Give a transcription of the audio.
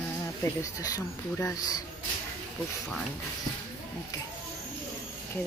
Ah, pero estas son puras bufandas. Ok.